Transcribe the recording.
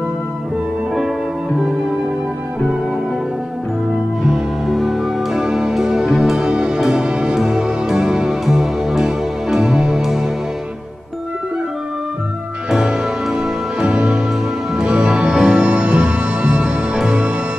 (no speech)